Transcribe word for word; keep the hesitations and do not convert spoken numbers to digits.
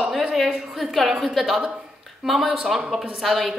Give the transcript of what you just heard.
Nu är jag skitglad, jag är skitlättad. Mamma och Jossan var precis här, de gick.